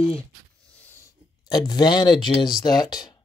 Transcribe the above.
Advantages that